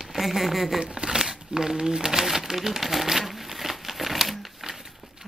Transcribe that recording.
何が入ってるかな。